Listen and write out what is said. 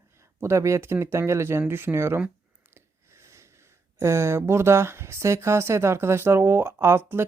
Bu da bir etkinlikten geleceğini düşünüyorum. Burada SKS'de arkadaşlar o altlı.